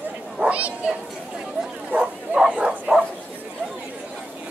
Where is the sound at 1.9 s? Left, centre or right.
Right.